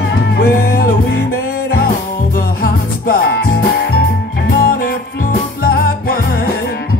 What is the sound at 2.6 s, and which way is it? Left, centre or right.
Music, left.